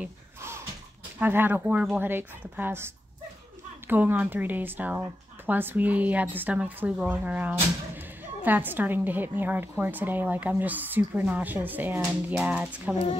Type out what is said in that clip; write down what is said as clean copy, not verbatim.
I've had a horrible headache for the past going on 3 days now. Plus we had the stomach flu going around. That's starting to hit me hardcore today. Like, I'm just super nauseous, and yeah, it's coming.